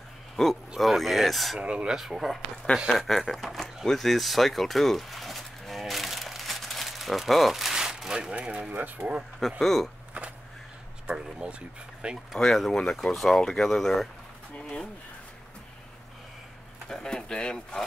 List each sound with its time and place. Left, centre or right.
0.4 s speech: centre
1.6 s speech: right
1.9 s speech: centre
2.9 s a sound: centre
8.4 s speech: right
8.7 s speech: right
9.6 s speech: centre
11.1 s speech: centre
12.0 s speech: right
12.4 s speech: centre
16.9 s speech: centre